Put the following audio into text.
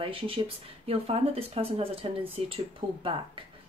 Relationships, you'll find that this person has a tendency to pull back.